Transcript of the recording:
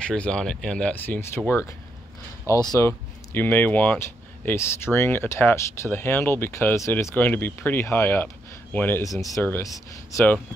On it, and that seems to work. Also, you may want a string attached to the handle because it is going to be pretty high up when it is in service. So